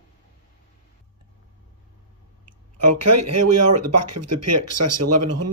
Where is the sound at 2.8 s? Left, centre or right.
Right.